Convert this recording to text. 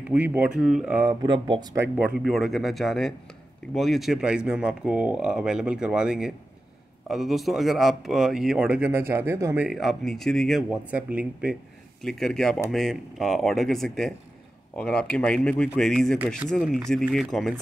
पूरी बॉटल, पूरा box pack bottle भी ऑर्डर करना चाह रहे हैं, एक बहुत ही अच्छे प्राइस में हम आपको अवेलेबल करवा देंगे। तो दोस्तों, अगर आप ये ऑर्डर करना चाहते हैं तो हमें आप नीचे दिए गए व्हाट्सएप लिंक पे क्लिक करके आप हमें ऑर्डर कर सकते हैं। और अगर आपके माइंड में कोई क्वेरीज या क्वेश्चंस है तो नीचे दिए गए कमेंट।